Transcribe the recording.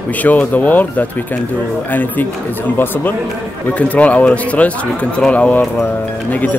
We show the world that we can do anything is impossible. We control our stress, we control our negative.